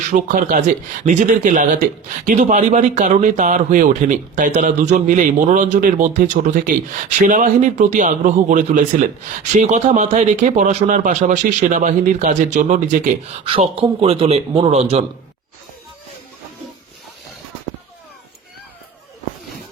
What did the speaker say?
রক্ষার কাজে নিজেদেরকে লাগাতে, কিন্তু পারিবারিক কারণে তার হয়ে ওঠেনি। তাই তারা দুজন মিলেই মনোরঞ্জনের মধ্যে ছোট থেকেই সেনাবাহিনীর প্রতি আগ্রহ গড়ে তুলেছিলেন। সেই কথা মাথায় রেখে পড়াশোনার পাশাপাশি সেনাবাহিনীর কাজের জন্য নিজেকে সক্ষম করে তোলে মনোরঞ্জন।